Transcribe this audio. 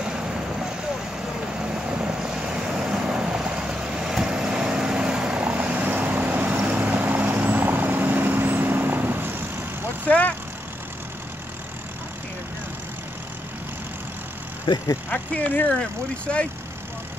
What's that? I can't hear him. I can't hear him. What'd he say?